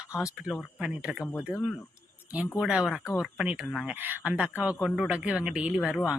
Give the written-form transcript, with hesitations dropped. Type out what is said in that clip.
ஹாஸ்பிட்டலில் ஒர்க் பண்ணிகிட்டு இருக்கும்போது என் கூட ஒரு அக்கா ஒர்க் பண்ணிகிட்டு இருந்தாங்க. அந்த அக்காவை கொண்டு விடக்கு இவங்க டெய்லி வருவாங்க.